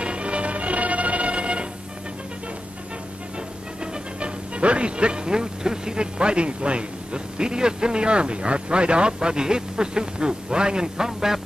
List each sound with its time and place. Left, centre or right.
0.0 s music: right
3.8 s speech: right; by 11.4 s centre